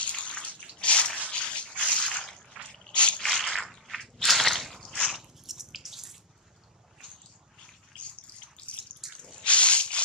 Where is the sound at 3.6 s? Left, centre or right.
Centre.